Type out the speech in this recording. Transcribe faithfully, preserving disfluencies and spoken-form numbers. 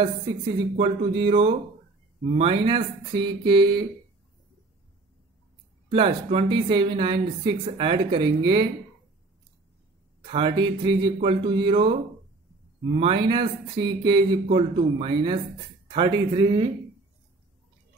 Six is equal to zero, minus three k plus twenty seven and six add करेंगे, thirty three is equal to zero, minus three k is equal to minus thirty three.